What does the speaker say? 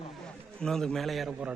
இன்னும் அதுக்கு மேலே ஏற போகிறோம்.